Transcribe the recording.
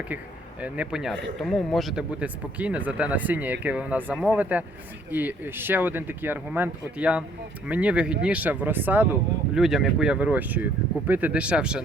Непоняток. Тому можете бути спокійні за те насіння, яке ви в нас замовите. І ще один такий аргумент: от мені вигідніше в розсаду людям, яку я вирощую, купити дешевше.